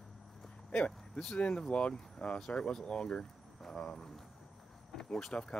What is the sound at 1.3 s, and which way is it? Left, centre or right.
Speech, centre.